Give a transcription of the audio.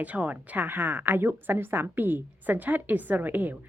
ชอน ชาฮา อายุ 33 ปี สัญชาติอิสราเอล